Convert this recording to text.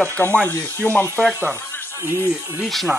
Команде Human Factor и лично.